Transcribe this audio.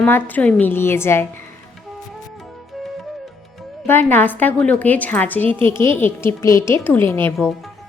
মাত্রই মিলিয়ে যায়। এবার নাস্তাগুলোকে ঝাঁঝরি থেকে একটি প্লেটে তুলে নেব।